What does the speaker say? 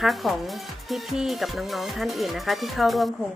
ของพี่ๆกับน้องๆท่านอื่นนะคะ ที่เข้าร่วมโครง